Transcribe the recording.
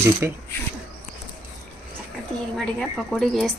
చెప్పి. చక్కగా తీయబడిగా పకోడీ వేసి.